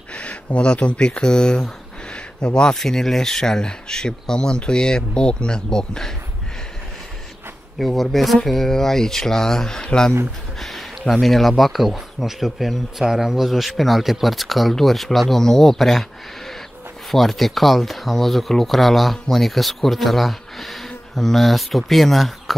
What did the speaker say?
Am dat un pic afinele și alea și pământul e bocnă, bocnă. Eu vorbesc aici, la mine la Bacău, nu știu, prin țară, am văzut și prin alte părți călduri, la domnul Oprea, foarte cald, am văzut că lucra la mânică scurtă în stupină.